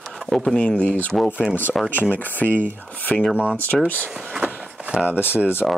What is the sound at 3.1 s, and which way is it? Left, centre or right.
Speech, left.